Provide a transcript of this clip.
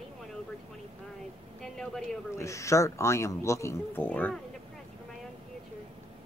Anyone over 25 and nobody overweight. The shirt I am looking for. Sad and depressed for my own future.